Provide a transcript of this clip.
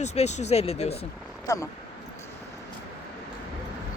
550 diyorsun. Tamam.